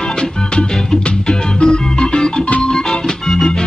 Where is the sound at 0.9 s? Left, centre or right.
Centre.